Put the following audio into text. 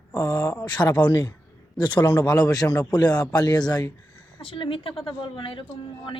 সাড়া পাওনি যে চলো আমরা ভালোবেসে আমরা পালিয়ে যাই? আসলে মিথ্যা কথা বলবো না, এরকম অনেক।